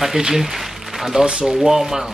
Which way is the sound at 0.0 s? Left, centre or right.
Centre.